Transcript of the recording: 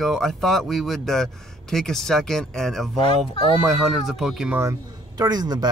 I thought we would take a second and evolve all my hundreds of Pokemon. Dortie's in the back.